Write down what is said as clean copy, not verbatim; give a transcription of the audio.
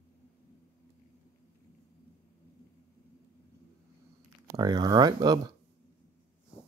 Are you all right, bub?